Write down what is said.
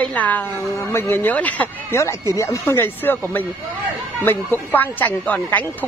Đây là mình nhớ lại kỷ niệm ngày xưa của mình. Mình cũng quang chành toàn cánh.